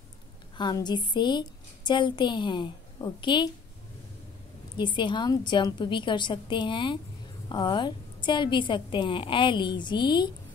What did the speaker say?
हम जिससे चलते हैं, ओके, जिससे हम जंप भी कर सकते हैं और चल भी सकते हैं। LEG।